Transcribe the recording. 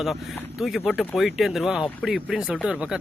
தான் தூக்கி போட்டு போயிட்டே இருந்துருவேன் அப்படி இப்படின்னு சொல்லிட்டு ஒரு பக்கம்.